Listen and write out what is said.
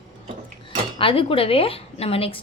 அது கூடவே நம்ம நெக்ஸ்ட்.